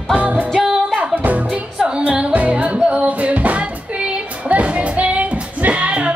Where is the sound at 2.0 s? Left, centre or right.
Right.